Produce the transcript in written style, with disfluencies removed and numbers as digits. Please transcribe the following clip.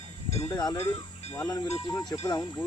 ఉంటే ఆల్రెడీ వాళ్ళని మీరు కూర్చొని చెప్పుదాము.